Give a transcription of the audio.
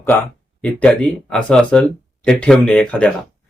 इत्यादी असं असेल ते ठेवणे एखाद्याला.